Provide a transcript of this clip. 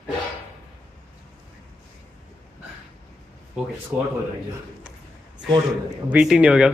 हो गया, स्क्वाट हो जाएगा, स्क्वाट हो जाएगा। बीट ही नहीं हो गया।